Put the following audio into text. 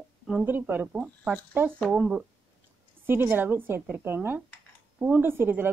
முந்திரி பருப்பும் பட்டை சோம்பு சிறிதளவு சேர்த்துருக்கேங்க. பூண்டு சிறிதளவு.